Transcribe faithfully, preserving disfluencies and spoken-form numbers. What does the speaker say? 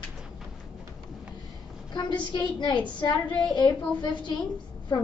Come to Skate Night, Saturday, April fifteenth from